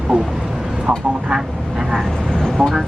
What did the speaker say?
ปู่ ของพระองค์ท่านนะคะพระองค์ท่าน